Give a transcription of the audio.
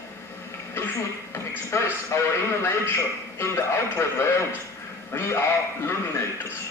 If we express our inner nature in the outward world, we are luminators.